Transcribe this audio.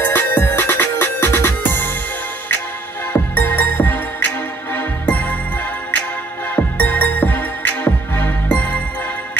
(no speech)